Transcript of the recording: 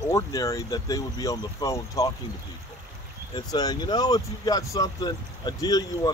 Ordinary that they would be on the phone talking to people and saying, you know, if you've got something, a deal you want